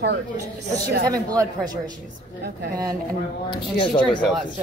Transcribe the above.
Heart. But she was having blood pressure issues. Okay. And she drinks a lot.